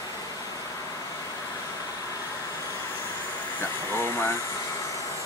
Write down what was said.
Ja, Roma.